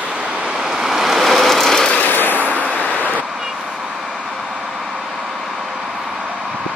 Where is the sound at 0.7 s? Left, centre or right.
Centre.